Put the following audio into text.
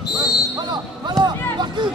Voilà, voilà.